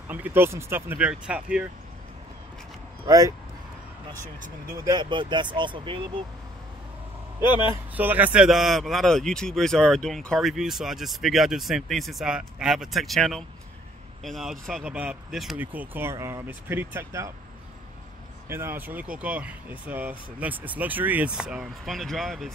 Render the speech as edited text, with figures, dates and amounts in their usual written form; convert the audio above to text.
You can throw some stuff in the very top here, right? Not sure what you're gonna do with that, but that's also available. Yeah, man. So like I said, a lot of YouTubers are doing car reviews, so I just figured I'd do the same thing since I have a tech channel. And I'll just talk about this really cool car. It's pretty teched out, and it's a really cool car. It's luxury. It's fun to drive.